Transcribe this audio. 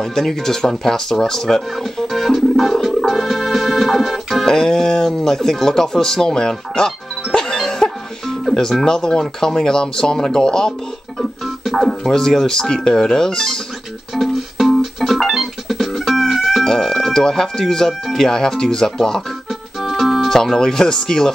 Then you can just run past the rest of it. And I think look out for the snowman. Ah! There's another one coming, and so I'm gonna go up. Where's the other ski? There it is. Do I have to use that? Yeah, I have to use that block. So I'm gonna leave the ski lift.